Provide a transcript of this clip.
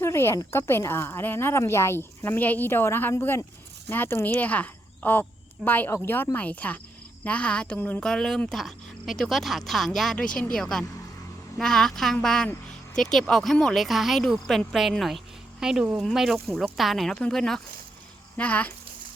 ทุเรียนก็เป็นอะไรนะลำไยลำไยอีโดนะคะเพื่อนนะคะ ตรงนี้เลยค่ะ ออกใบออกยอดใหม่ค่ะนะคะ ตรงนู้นก็เริ่มแม่ตุ๊ก็ถากถางหญ้าด้วยเช่นเดียวกัน นะคะ ข้างบ้านจะเก็บออกให้หมดเลยค่ะ ให้ดูแปลนๆหน่อย ให้ดูไม่รกหูรกตาหน่อยเนาะเพื่อนๆเนาะ นะคะ